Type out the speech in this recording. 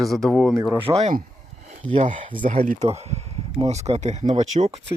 Задоволений врожаєм. Я взагалі-то, можна сказати, новачок в цій.